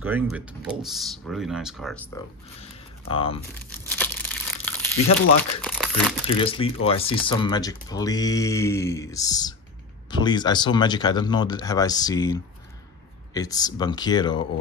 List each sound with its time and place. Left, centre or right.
0.0 s speech: centre
2.6 s speech: centre
4.0 s crumpling: centre
5.4 s speech: centre
6.2 s speech: centre